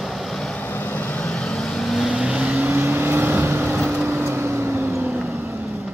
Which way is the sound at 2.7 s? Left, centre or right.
Right.